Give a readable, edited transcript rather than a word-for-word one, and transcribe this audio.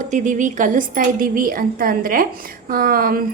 ಕೊಡ್ತಿದ್ದೀವಿ, ಕಲಿಸ್ತಾ ಇದ್ದೀವಿ ಅಂತ ಅಂದರೆ.